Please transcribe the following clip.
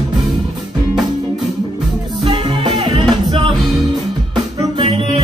It's up.